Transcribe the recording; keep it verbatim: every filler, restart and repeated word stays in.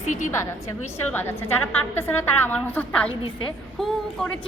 City বাজাচ্ছে, whistle বাজাচ্ছে। যারা পারতেছে না তারা আমার মতো তালি দিছে, হু করে।